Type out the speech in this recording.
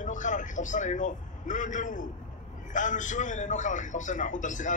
Kalarka qabsanayno noo dhowow, aanu soo helayno kalarka qabsanayno wax ku darsan.